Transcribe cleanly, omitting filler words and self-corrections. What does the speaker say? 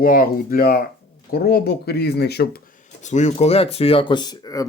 Увагу для коробок різних, щоб свою колекцію якось.